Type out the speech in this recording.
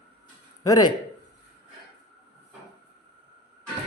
अरे.